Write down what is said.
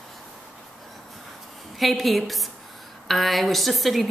Hey peeps, I was just sitting